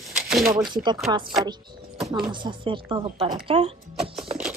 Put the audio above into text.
Y la bolsita crossbody. Vamos a hacer todo para acá.